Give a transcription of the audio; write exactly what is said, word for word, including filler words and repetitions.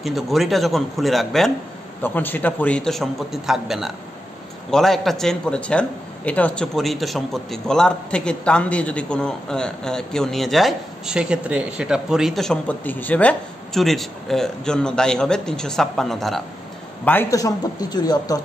কিন্তু ঘড়িটা যখন খুলে রাখবেন তখন সেটা পরিহিত সম্পত্তি থাকবে না। গলায় একটা চেন পরেছেন, এটা হচ্ছে পরিহিত সম্পত্তি। গলার থেকে টান দিয়ে যদি কোনো কেউ নিয়ে যায় সেক্ষেত্রে সেটা পরিহিত সম্পত্তি হিসেবে চুরির জন্য দায়ী হবে, তিনশো ছাপ্পান্ন ধারা। বাহিত সম্পত্তি চুরি অর্থ।